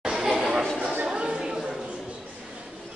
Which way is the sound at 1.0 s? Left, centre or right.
Right.